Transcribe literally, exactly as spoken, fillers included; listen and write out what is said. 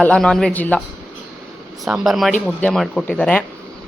ಅಲ್ಲ, non veg ಇಲ್ಲ. ಸಾಂಬಾರು ಮಾಡಿ ಮುದ್ದೆ ಮಾಡಿಕೊಟ್ಟಿದ್ದಾರೆ.